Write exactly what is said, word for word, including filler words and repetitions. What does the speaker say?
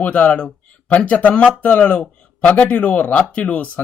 భూతాలలో, పంచతన్మాత్రలలో, పగటిలో రాత్రిలో.